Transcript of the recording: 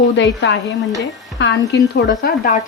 होऊ द्यायचा आहे, म्हणजे हा आणखीन थोडासा दाट.